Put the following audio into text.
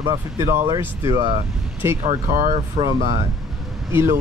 About $50 to take our car from Iloilo.